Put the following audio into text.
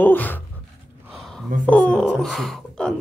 Normal force는 40.